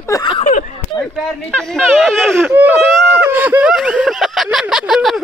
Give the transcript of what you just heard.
भाई पैर नीचे नहीं।